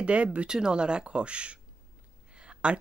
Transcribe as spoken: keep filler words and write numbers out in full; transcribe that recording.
De bütün olarak hoş.